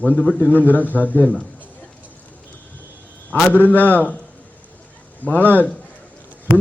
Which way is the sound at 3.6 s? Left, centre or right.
Left.